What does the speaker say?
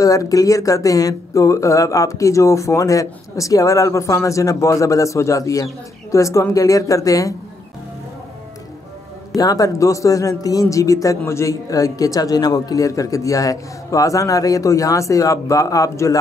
अगर क्लियर करते हैं तो आपकी जो फ़ोन है उसकी ओवरऑल परफॉर्मेंस जो है ना बहुत ज़बरदस्त हो जाती है। तो इसको हम क्लियर करते हैं। यहाँ पर दोस्तों इसने 3 GB तक मुझे कैश जो है ना वो क्लियर करके दिया है। तो आसान आ रही है। तो यहाँ से आप जो